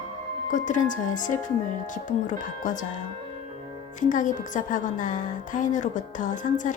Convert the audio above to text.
꽃들은 저의 슬픔을 기쁨으로 바꿔줘요. 생각이 복잡하거나 타인으로부터 상처를